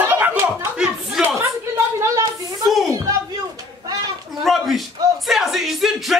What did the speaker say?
Come on, go. Idiot. Pikin love you, no love you. Fool. Love you. Rubbish. See as you see dress.